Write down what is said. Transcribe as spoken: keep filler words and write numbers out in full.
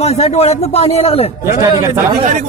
माणसा डोळ्यातनं पाणी यायला लागलं.